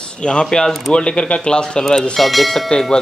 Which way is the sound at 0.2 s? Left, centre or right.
Centre.